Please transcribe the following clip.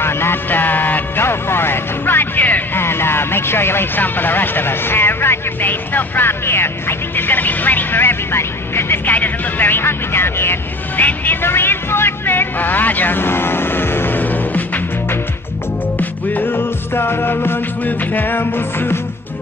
On that, go for it. Roger. And make sure you leave some for the rest of us. Roger, Base. No problem here. I think there's gonna be plenty for everybody, because this guy doesn't look very hungry down here. Send in the reinforcements. Roger. We'll start our lunch with Campbell's soup.